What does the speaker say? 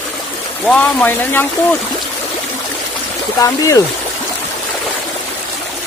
Wah, mainan nyangkut. Kita ambil.